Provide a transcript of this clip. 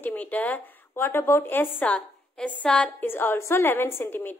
What about SR? SR is also 11 cm.